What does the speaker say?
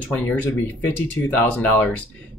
20 years would be $52,000.